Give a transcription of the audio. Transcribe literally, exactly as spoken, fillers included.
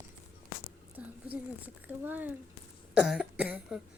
Так, будинок закриваємо.